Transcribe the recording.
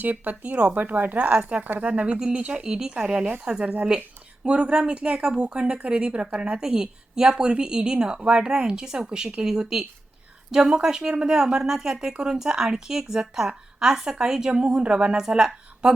पती रॉबर्ट वाड्रा आज त्याकरता नवी दिल्लीच्या ईडी कार्यालयात हजर झाले. गुरुग्राम इथल्या एका भूखंड खरेदी प्रकरणातही यापूर्वी ईडीनं वाड्रा यांची चौकशी केली होती. जम्मू काश्मीरमध्ये अमरनाथ यात्रेकरूंचा आणखी एक जथ्था आज सकाळी जम्मूहून रवाना झाला.